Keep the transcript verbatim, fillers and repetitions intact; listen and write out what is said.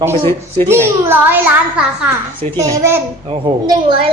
ต้องไปซื้อซื้อที่ไหน หนึ่งร้อยล้านสาขา ซื้อที่ไหน เซเว่น โอ้โห หนึ่งร้อย